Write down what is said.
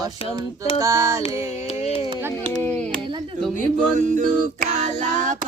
বসন্তকালে তুমি বন্ধু কালা।